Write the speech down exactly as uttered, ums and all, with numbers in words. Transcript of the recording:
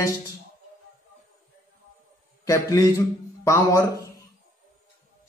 Capitalism, power.